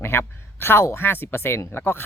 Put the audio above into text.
นะครับ เข้า 50%แล้วก็